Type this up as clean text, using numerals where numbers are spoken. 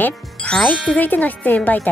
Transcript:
はい、続いての出演媒体。